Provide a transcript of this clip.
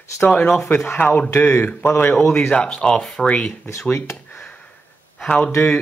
Starting off with Howdoo. By the way, all these apps are free this week. Howdoo